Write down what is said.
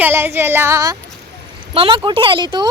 चला चला. मामा, कुठे आली तू?